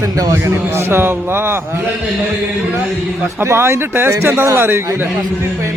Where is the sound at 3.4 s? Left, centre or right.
Right.